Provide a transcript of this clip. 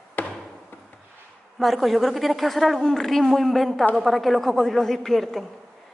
Marco, yo creo que tienes que hacer algún ritmo inventado para que los cocodrilos despierten.